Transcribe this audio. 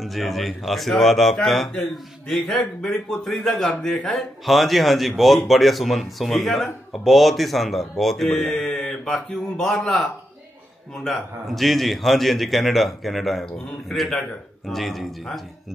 जी जी, आशीर्वाद आपका। देखे मेरी पुत्री का घर देखा है। हाँ जी हाँ जी, बहुत बढ़िया। सुमन सुमन ठीक है ना? बहुत ही शानदार, बहुत ही बढ़िया। बाकी हूँ बाहरला मुंडा। हाँ। जी जी, हाँ जी हाँ जी, कनाडा कनाडा है वो। कनाडा। जी जी जी जी।